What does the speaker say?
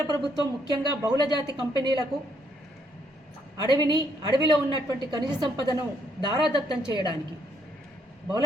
ప్రభుత్వం ముఖ్యంగా బహుళజాతి కంపెనీలకు అడవిలో ఉన్నటువంటి ఖనిజ సంపదను దారాదత్తం చేయడానికి బహుళ.